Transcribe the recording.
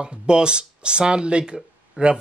Bos Sandlig.